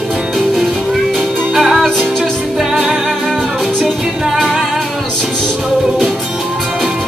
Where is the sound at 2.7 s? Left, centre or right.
Centre.